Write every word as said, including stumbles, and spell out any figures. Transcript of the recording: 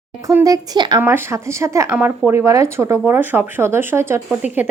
এখন দেখছি আমার সাথে সাথে আমার পরিবারের ছোট বড় সব সদস্যই চটপটি খেতে।